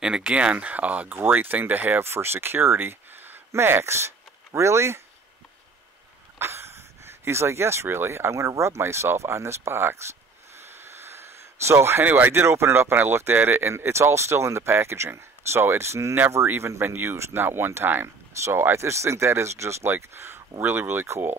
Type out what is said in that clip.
And again, a great thing to have for security. Max, really? He's like, yes, really. I'm going to rub myself on this box. So anyway, I did open it up and I looked at it, and it's all still in the packaging. So it's never even been used, not one time. So I just think that is just like really, really cool.